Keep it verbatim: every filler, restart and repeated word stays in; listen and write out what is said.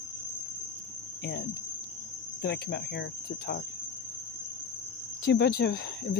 And then I come out here to talk to a bunch of